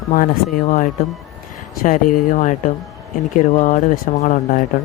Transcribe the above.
മാനസികമായിട്ടും ശാരീരികമായിട്ടും എനിക്കൊരുപാട് വിഷമങ്ങളുണ്ടായിട്ടുണ്ട്.